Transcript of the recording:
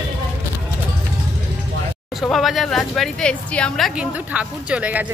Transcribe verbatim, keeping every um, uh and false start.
শোভাবাজার রাজবাড়িতে এসছি আমরা, কিন্তু ঠাকুর চলে গেছে।